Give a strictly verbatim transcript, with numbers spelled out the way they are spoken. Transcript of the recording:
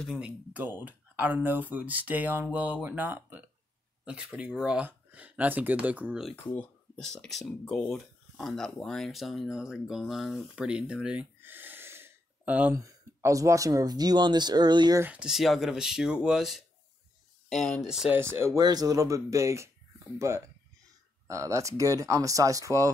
The gold. I don't know if it would stay on well or not, but it looks pretty raw. And I think it'd look really cool. Just like some gold on that line or something, you know, it's like going on, pretty intimidating. Um, I was watching a review on this earlier to see how good of a shoe it was, and it says it wears a little bit big, but uh, that's good. I'm a size twelve.